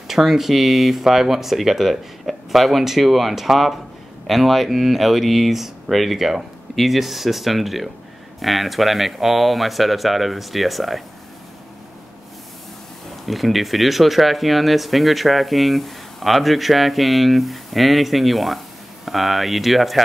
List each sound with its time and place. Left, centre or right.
0.1 s speech: centre
13.2 s speech: centre